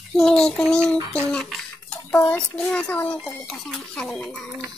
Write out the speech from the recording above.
Nilagay ko na yung peanut. Tapos, binawasan ko ng tubig kasi masyado madami.